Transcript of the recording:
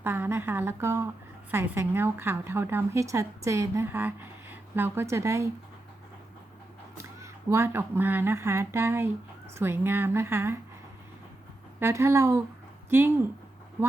ตานะคะ แล้วก็ใส่แสงเงาขาวเทาดำให้ชัดเจนนะคะ เราก็จะได้ วาดออกมานะคะ ได้สวยงามนะคะ แล้วถ้าเรายิ่ง